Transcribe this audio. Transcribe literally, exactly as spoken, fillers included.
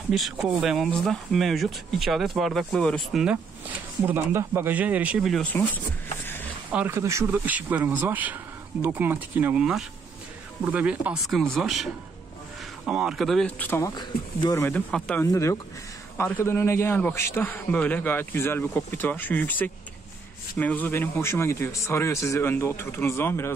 Bir kol dayamamız da mevcut. İki adet bardaklığı var üstünde. Buradan da bagaja erişebiliyorsunuz. Arkada şurada ışıklarımız var. Dokunmatik yine bunlar. Burada bir askımız var. Ama arkada bir tutamak görmedim. Hatta önde de yok. Arkadan öne genel bakışta böyle gayet güzel bir kokpiti var. Şu yüksek mevzu benim hoşuma gidiyor. Sarıyor sizi önde oturduğunuz zaman biraz.